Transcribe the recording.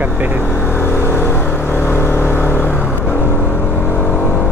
करते हैं।